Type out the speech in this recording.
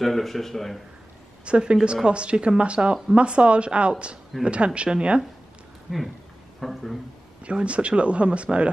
Deadlifts yesterday. So fingers crossed you can massage out the tension, yeah? Hopefully. You're in such a little hummus mode, I